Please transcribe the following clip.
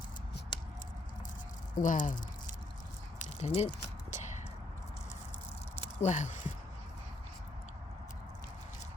와우. 일단은 자, 와우.